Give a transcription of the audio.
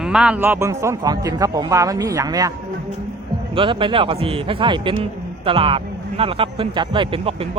มารอเบิ่งโซนของกินครับผมว่ามันมีอย่างเนี้ย โดยถ้าไปแล้วก็สิคล้ายๆเป็นตลาดนั่นแหละครับเพิ่นจัดไว้เป็นบล็อกเป็นบล็อก